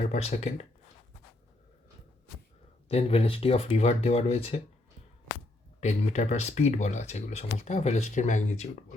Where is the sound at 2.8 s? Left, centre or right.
Left.